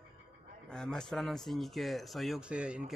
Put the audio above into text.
महेश्वरानंद सिंह जी के सहयोग से इनके।